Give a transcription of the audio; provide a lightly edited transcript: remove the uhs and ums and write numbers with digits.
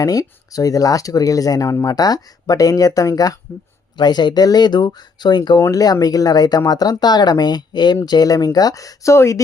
అని. సో ఇది లాస్ట్కు రియలైజ్ అయినాం అనమాట. బట్ ఏం చేస్తాం, ఇంకా రైస్ అయితే లేదు. సో ఇంకా ఓన్లీ ఆ మిగిలిన రైతా మాత్రం తాగడమే, ఏం చేయలేము ఇంకా. సో ఇది.